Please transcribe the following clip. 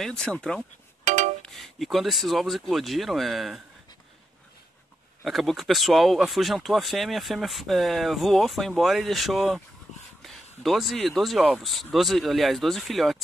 Meio do centrão. E quando esses ovos eclodiram, acabou que o pessoal afugentou a fêmea, a fêmea voou, foi embora e deixou 12 ovos, 12, aliás, 12 filhotes.